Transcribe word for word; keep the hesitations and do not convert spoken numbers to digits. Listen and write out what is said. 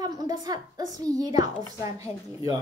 Und das hat es wie jeder auf seinem Handy. Ja.